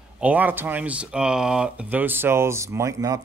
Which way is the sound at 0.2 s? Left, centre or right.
Centre.